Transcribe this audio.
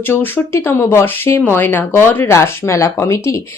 64তম বর্ষে ময়নাগড় রাসমেলা কমিটি।